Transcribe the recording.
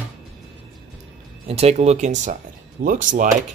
And take a look inside. Looks like